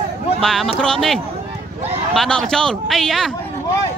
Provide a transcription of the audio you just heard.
បាទមកគ្រាប់នេះបាទដកបញ្ចូលអីយ៉ា។